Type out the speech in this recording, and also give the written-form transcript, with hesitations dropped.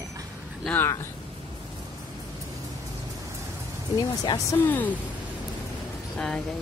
Nah, ini masih asem. Nah, guys.